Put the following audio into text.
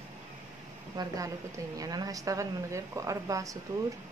وارجع لكم تاني. يعني أنا هشتغل من غيركم 4 سطور.